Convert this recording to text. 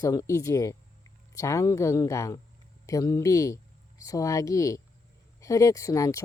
이질, 장건강, 변비, 소화기, 혈액순환.